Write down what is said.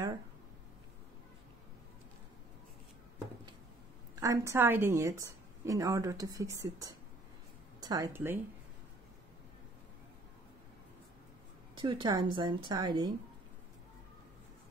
I'm tightening it in order to fix it tightly. Two times I'm tightening.